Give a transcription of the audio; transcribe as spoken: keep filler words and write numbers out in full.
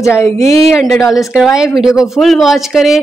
जाएगी। Hundred dollars करवाए, video को फुल वॉच करें।